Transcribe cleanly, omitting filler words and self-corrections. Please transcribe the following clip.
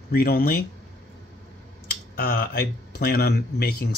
Read-only. I plan on making